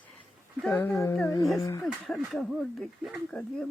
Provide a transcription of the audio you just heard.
Да, є Янка, горбик, ямка, дві.